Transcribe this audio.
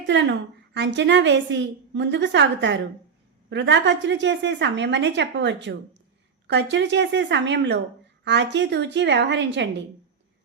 వ్యక్తులను అంచనా వేసి ముందుకు సాగుతారు. వృధా ఖర్చులు చేసే సమయమనే చెప్పవచ్చు. ఖర్చులు చేసే సమయంలో ఆచితూచి వ్యవహరించండి.